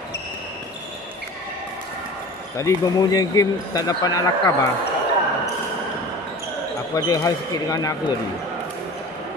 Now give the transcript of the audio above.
Tadi bermula game tak dapat nak rakam ah. Aku ada hal sikit dengan anak aku tadi.